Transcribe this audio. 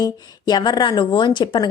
ఎవర్రా నువ్వు అని చెప్పాను.